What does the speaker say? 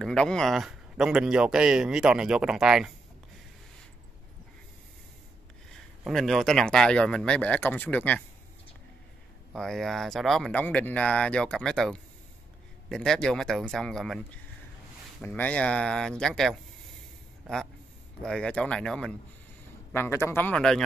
Đừng đóng đinh vô cái mí tôn này vô cái đòn tay nè. Đóng đinh vô tới đòn tay rồi mình mới bẻ cong xuống được nha. Rồi sau đó mình đóng đinh vô cặp mái tường, đinh thép vô mái tường xong rồi mình mới dán keo. Đó. Rồi ở chỗ này nữa mình lăn cái chống thấm lên đây nha.